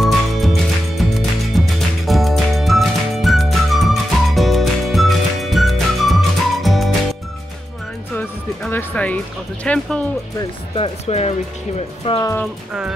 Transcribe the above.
So this is the other side of the temple. That's where we came out from.